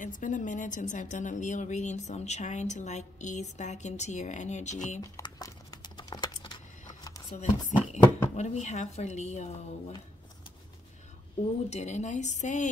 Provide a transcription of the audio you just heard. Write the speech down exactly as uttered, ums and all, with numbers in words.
It's been a minute since I've done a Leo reading, so I'm trying to like ease back into your energy. So let's see. What do we have for Leo? Oh, didn't I say?